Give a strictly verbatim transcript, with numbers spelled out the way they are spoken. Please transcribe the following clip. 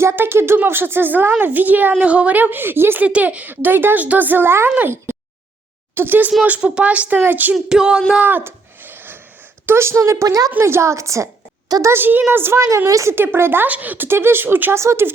Я так і думав, що це зелена. В відео я не говорив, якщо ти дойдеш до зеленої, то ти зможеш попасти на чемпіонат. Точно непонятно, як це. Та навіть її названня, ну, якщо ти пройдеш, то ти будеш участвувати в.